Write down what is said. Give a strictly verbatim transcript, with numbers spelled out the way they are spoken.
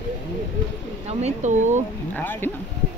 Aumentou. Acho que não.